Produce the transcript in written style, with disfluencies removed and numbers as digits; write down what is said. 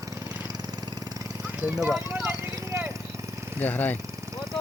ধন্যবাদ। দেখরাইন।